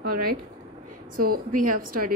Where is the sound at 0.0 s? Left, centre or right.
Right.